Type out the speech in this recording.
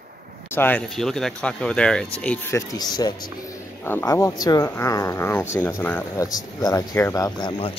Side, if you look at that clock over there, it's 8:56. I walked through, I don't see nothing that I care about that much.